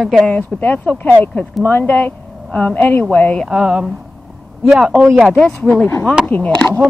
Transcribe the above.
Games, but that's okay because Monday, anyway, yeah, oh yeah, that's really blocking it. Oh.